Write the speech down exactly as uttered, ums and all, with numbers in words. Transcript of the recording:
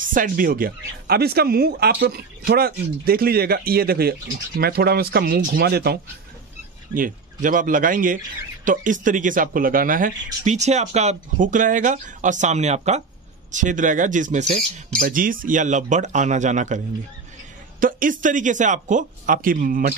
Set भी हो गया। अब इसका मुंह आप थोड़ा देख लीजिएगा, ये देखिए मैं थोड़ा इसका मुंह घुमा देता हूँ। ये जब आप लगाएंगे तो इस तरीके से आपको लगाना है। पीछे आपका हुक रहेगा और सामने आपका छेद रहेगा जिसमें से बजीज या लवबर्ड आना जाना करेंगे। तो इस तरीके से आपको आपकी।